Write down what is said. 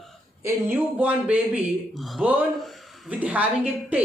A newborn baby born with having a tail.